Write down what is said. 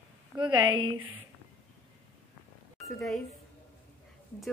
Go guys. So guys, जो।